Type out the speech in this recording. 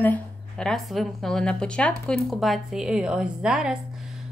Раз вимкнули на початку інкубації, і ось зараз.